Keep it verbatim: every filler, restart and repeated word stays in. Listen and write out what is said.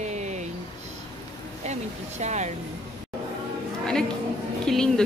É muito charme. Olha que, que lindo.